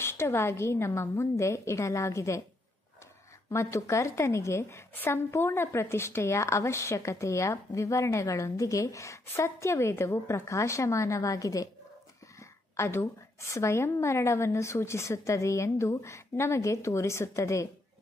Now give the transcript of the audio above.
ಸ್ಪಷ್ಟವಾಗಿ ನಮ್ಮ ಮುಂದೆ ಇಡಲಾಗಿದೆ ಮತ್ತು ಕರ್ತನಿಗೆ ಸಂಪೂರ್ಣ ಪ್ರತಿಷ್ಠೆಯ ಅವಶ್ಯಕತೆಯ ವಿವರಣೆಗಳೊಂದಿಗೆ ಸತ್ಯವೇದವು ಪ್ರಕಾಶಮಾನವಾಗಿದೆ. ಅದು ಸ್ವಯಂ ಮರಣವನ್ನು ಸೂಚಿಸುತ್ತದೆ ಎಂದು ನಮಗೆ ತೋರಿಸುತ್ತದೆ.